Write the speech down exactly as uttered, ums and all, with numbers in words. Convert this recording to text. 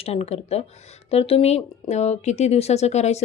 करतं. तर तुम्ही किती दिवसाचं करायचं?